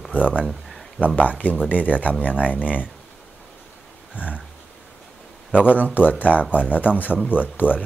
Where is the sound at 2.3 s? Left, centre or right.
Right.